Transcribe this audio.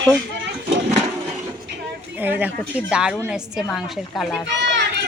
এই দেখো কি দারুণ এসছে মাংসের কালার।